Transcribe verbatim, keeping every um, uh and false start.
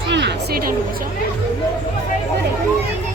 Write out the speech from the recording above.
না, সেইটা।